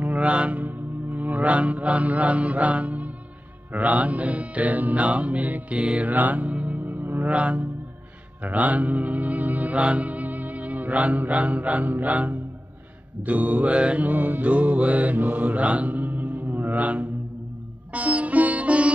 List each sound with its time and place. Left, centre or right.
0.0 s speech: right
3.7 s music: right
7.2 s music: right
13.2 s mantra: right
17.9 s music: right